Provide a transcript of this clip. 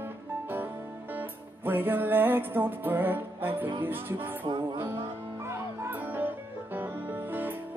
Where your legs don't work like they used to before.